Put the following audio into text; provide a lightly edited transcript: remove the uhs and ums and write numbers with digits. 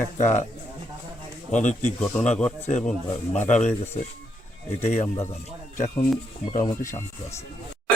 একটা অনৈতিক ঘটনা ঘটছে এবং মার্ডার হয়ে গেছে, এটাই আমরা জানি। এখন মোটামুটি শান্ত আছে।